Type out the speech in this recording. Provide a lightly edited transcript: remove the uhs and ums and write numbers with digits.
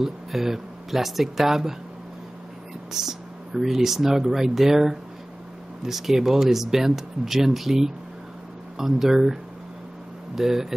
plastic tab. It's really snug right there. This cable is bent gently under the